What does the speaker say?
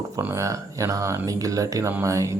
பண்ணுங்கள். ஏன்னா நீங்கள் இல்லாட்டி நம்ம.